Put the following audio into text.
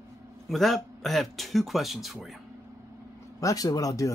With that, I have two questions for you. Well, actually, what I'll do